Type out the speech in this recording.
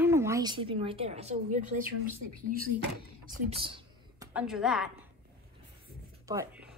Don't know why he's sleeping right there. That's a weird place for him to sleep. He usually sleeps under that. But